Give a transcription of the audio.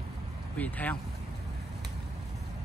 Quý vị thấy không?